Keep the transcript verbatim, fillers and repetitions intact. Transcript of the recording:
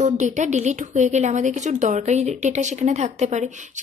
তো data delete হয়ে গেলে আমাদের কিছু দরকারি ডেটা সেখানে থাকতে পারে।